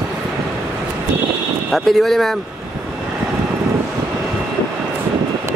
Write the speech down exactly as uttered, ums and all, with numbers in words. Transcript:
Happy Diwali ma'am.